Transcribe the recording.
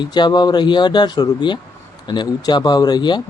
નીચા ભાવ રહ્યા 1800 રૂપિયા અને ઊંચા ભાવ રહ્યા.